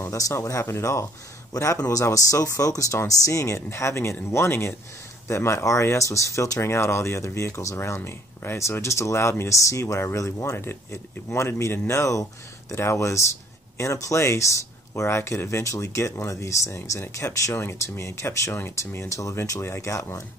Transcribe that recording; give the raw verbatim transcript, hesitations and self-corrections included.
That's not what happened at all. What happened was I was so focused on seeing it and having it and wanting it that my R A S was filtering out all the other vehicles around me, right? So it just allowed me to see what I really wanted. It, it, it wanted me to know that I was in a place where I could eventually get one of these things, and it kept showing it to me and kept showing it to me until eventually I got one.